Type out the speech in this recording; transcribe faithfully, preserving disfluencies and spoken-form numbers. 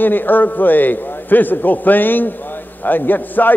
Any earthly physical thing and get sidetracked.